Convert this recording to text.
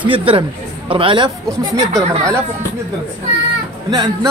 100 درهم، 4500 درهم، 4500 درهم. هنا عندنا.